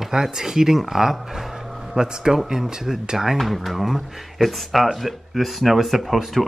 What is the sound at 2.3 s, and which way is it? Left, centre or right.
Speech, centre.